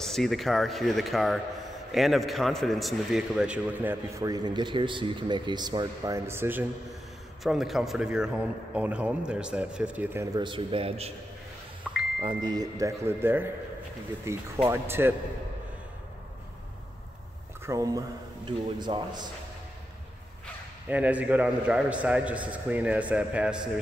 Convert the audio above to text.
See the car, hear the car, and have confidence in the vehicle that you're looking at before you even get here, so you can make a smart buying decision from the comfort of your own home. There's that 50th anniversary badge on the deck lid there. You get the quad tip chrome dual exhaust. And as you go down the driver's side, just as clean as that passenger